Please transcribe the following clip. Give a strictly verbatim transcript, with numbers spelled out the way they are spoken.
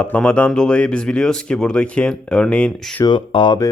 Katlamadan dolayı biz biliyoruz ki buradaki örneğin şu A B.